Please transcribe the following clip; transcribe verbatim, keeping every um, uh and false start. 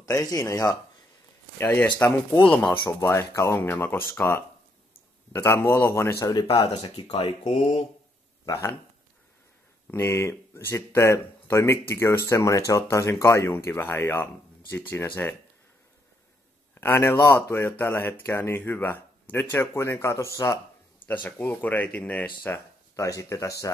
Mutta ei siinä ihan. Ja jees, tää mun kulmaus on vaan ehkä ongelma, koska no tää mun olohuoneessa ylipäätänsäkin kaikuu vähän. Niin sitten toi mikkikin on just semmonen, että se ottaa sen kaiunkin vähän ja sit siinä se äänen laatu ei ole tällä hetkellä niin hyvä. Nyt se ei ole kuitenkaan tossa tässä kulkureitin eessä tai sitten tässä.